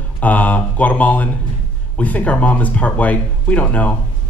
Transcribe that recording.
Guatemalan. We think our mom is part white. We don't know.